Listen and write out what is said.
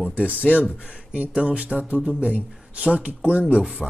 Acontecendo, então está tudo bem. Só que quando eu faço